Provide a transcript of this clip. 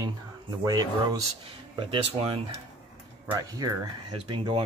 The way it grows, but this one right here has been going.